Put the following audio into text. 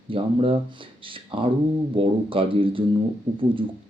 যে আমরা আরও বড় কাজের জন্য উপযুক্ত।